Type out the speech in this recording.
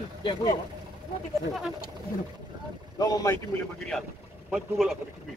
Jeeg wuyu ma. Doo ma may dimbali ma ngir Yàlla ma dugal oto bi ci biir.